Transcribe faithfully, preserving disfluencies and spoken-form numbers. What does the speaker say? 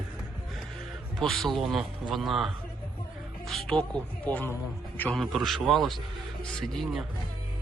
По салону вона в стоку повному, нічого не перешивалось, сидіння.